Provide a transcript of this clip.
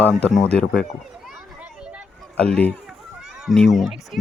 ಅಂತನ್ನೋದಿರಬೇಕು. ಅಲ್ಲಿ ನೀವು.